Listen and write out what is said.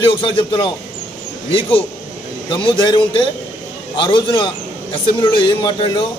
మళ్ళీ ఒకసారి చెప్తున్నాం, మీకు దమ్ము ధైర్యం ఉంటే ఆ రోజున అసెంబ్లీలో ఏం మాట్లాడినో.